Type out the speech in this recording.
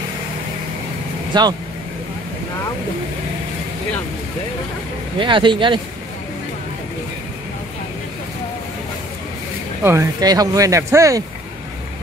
Sao? Ghé A Thiên cái đi. Ôi, cây thông Noel đẹp thế.